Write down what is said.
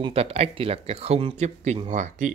Cung tật ách thì là cái không kiếp kình hỏa kỵ.